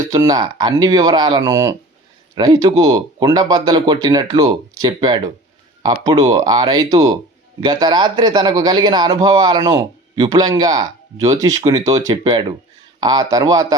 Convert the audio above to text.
చేస్తున్న అన్ని వివరాలను రైతుకు కుండబద్దలు కొట్టినట్లు చెప్పాడు. అప్పుడు ఆ రైతు గత రాత్రి తనకు కలిగిన అనుభవాలను విపులంగా జ్యోతిష్కునితో చెప్పాడు. ఆ తరువాత.